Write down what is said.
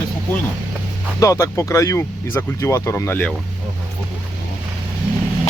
Спокійно? Да, так по краю і за культиватором наліво. Ага, подошву.